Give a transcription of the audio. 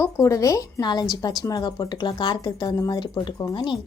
கூடவே 4-5 பச்சை மிளகா போட்டுக்கலாம். காரத்துக்கு தகுந்த மாதிரி போட்டுக்கோங்க. நீங்கள்.